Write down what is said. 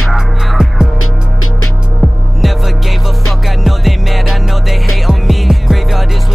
Never gave a fuck, I know they mad, I know they hate on me. Graveyard is.